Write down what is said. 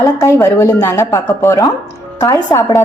வாழைக்காய் வறுவலும் தாங்க பார்க்க போகிறோம். காய் சாப்பிடாத.